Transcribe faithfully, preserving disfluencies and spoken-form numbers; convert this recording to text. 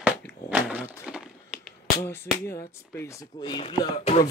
Get all that. Uh, so yeah, that's basically the.